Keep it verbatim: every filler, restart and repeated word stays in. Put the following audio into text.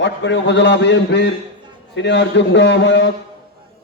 মঠবাড়িয়া উপজেলা বিএনপির সিনিয়র যুগ্ম আহ্বায়ক।